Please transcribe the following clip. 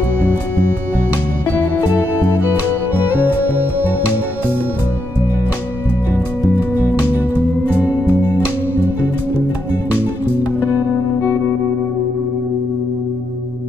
(no speech)